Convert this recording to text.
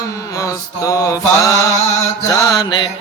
মুস্তফা জানে।